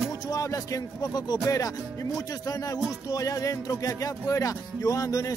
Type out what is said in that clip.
Mucho hablas quien poco coopera, y muchos están a gusto allá adentro que aquí afuera. Yo ando en